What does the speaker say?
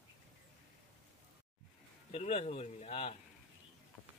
திருவிழா போகிறீங்களா?